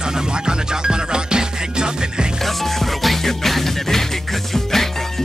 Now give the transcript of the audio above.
On the block, on the jock, on the rock, get hanked up and handcuffs. But away you back and because you bankrupt.